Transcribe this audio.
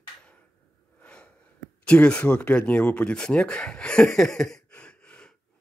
Через 45 дней выпадет снег.